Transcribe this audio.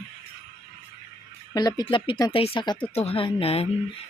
Malapit-lapit na tayo sa katotohanan.